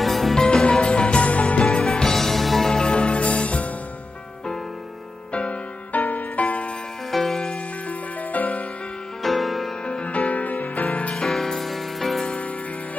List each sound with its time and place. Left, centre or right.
0.0 s music: centre; by 1.2 s left
1.2 s music: left
2.1 s music: centre
2.9 s music: left
5.3 s music: left
6.4 s music: left
7.1 s music: centre
8.3 s music: left
9.2 s music: centre
10.0 s music: left
11.1 s music: centre